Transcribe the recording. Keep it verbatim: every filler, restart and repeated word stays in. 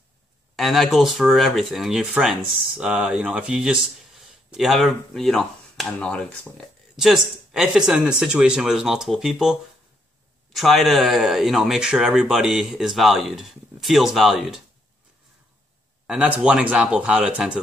And that goes for everything. Your friends, uh, you know, if you just, you have a, you know, I don't know how to explain it. Just if it's in a situation where there's multiple people, try to, you know, make sure everybody is valued, feels valued. And that's one example of how to attend to